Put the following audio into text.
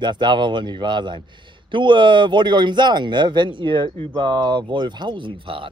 Das darf aber nicht wahr sein. Du, wollte ich euch eben sagen, ne? Wenn ihr über Wolfhausen Fahrt,